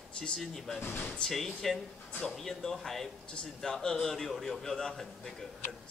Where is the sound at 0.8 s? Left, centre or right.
Left.